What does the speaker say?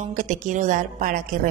Que te quiero dar para que